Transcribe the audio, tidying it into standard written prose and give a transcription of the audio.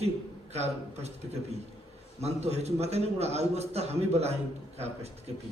کار پشت بکپی۔ من تو ہچ مکنیں گڑا آئی واسطہ ہمے بلاہیں کار پشت کپی۔